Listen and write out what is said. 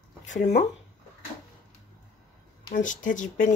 في الماء. غنشد هاد الجبانيه.